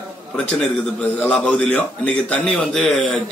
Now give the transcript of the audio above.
பிரச்சனை இருக்குது எல்லா பகுதியிலையும். இன்னைக்கு தண்ணி வந்து.